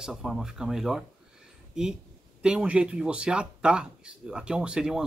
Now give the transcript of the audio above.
Dessa forma fica melhor. E tem um jeito de você atar. Aqui seria um